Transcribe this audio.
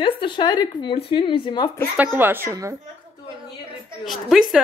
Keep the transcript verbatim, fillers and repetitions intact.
Место Шарик в мультфильме «Зима в Простоквашино». Кто не лепил? Быстро.